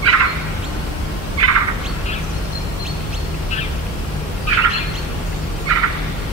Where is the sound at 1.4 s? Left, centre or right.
Right.